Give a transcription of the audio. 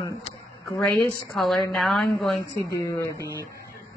grayish color. Now I'm going to do the